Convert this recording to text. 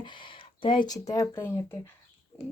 те чи те прийняти.